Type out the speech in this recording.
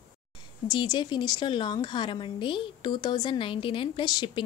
GJ ఫినిష్లో long హారం అండి, 2099 plus shipping.